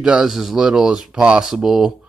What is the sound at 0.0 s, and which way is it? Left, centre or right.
Speech, centre.